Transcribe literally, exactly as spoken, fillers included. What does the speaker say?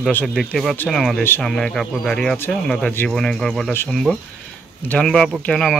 দর্শক দেখতে পাচ্ছেন আমাদের সামনে এক আপু দাঁড়িয়ে আছে, আমরা তার জীবনের গল্পটা শুনবো, জানবো আপু কেন আমাদের।